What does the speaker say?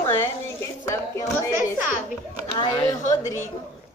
É, ninguém sabe quem eu Você mereço. sabe. Ah, eu e o Rodrigo.